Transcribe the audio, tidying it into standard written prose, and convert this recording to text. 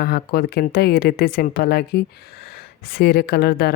ಹಾಕೋದಕ್ಕಿಂತ ಈ ರೀತಿ ಸಿಂಪಲಾಗಿ ಸೀರೆ ಕಲರ್ ದಾರ.